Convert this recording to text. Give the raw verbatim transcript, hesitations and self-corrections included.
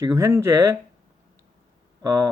지금 현재 어.